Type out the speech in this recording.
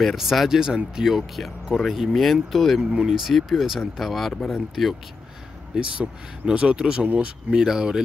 Versalles, Antioquia, corregimiento del municipio de Santa Bárbara, Antioquia. Listo. Nosotros somos Mirador.